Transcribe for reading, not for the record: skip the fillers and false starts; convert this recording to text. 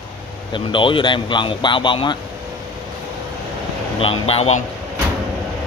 Thì mình đổ vô đây một lần một bao bông á, một lần bao bông.